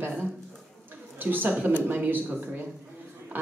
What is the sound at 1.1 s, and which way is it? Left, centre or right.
A woman's voice, right.